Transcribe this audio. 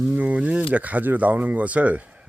잎눈이 이제 가지로 나오는 것을